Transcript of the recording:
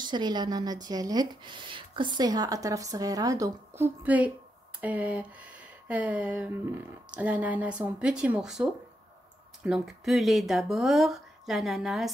قشري l'ananas ديالك، قصيها أطراف صغيرة. Donc coupez l'ananas en petits morceaux. Donc pelez d'abord l'ananas.